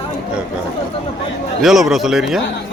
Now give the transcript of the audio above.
Okay. இது எவ்வளோ bro சொல்லிடுறீங்க?